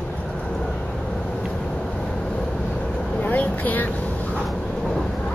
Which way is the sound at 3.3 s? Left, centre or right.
Left.